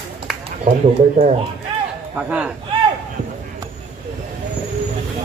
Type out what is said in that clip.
ขวัญถุงได้แต้ม ภาคห้า